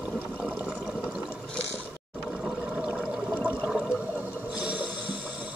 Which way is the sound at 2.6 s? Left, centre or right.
Centre.